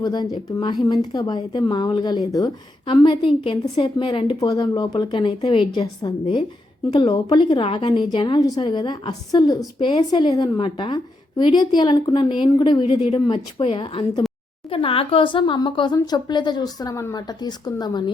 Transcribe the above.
అని చెప్పి మా హిమంతిక బాయ్ అయితే మామూలుగా లేదు. అమ్మ అయితే ఇంకెంతసేపు మే రండి పోదాం లోపలికని అయితే వెయిట్ చేస్తుంది. ఇంకా లోపలికి రాగానే జనాలు చూసారు కదా, అస్సలు స్పేసే లేదనమాట. వీడియో తీయాలనుకున్నా నేను కూడా వీడియో తీయడం మర్చిపోయా అంత. ఇంకా నా కోసం అమ్మ కోసం చెప్పులు అయితే చూస్తున్నాం అనమాట తీసుకుందామని.